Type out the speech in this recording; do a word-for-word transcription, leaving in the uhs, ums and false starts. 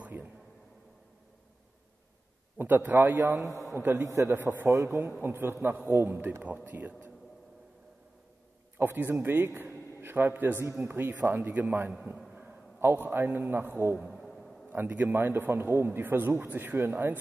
Unter Trajan unterliegt er der Verfolgung und wird nach Rom deportiert. Auf diesem Weg schreibt er sieben Briefe an die Gemeinden, auch einen nach Rom, an die Gemeinde von Rom, die versucht, sich für ihn einzusetzen.